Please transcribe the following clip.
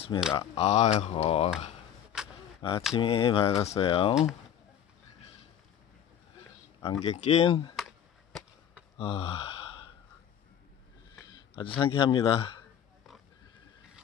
습니다. 아이고, 아침이 밝았어요. 안개 낀, 아주 상쾌합니다.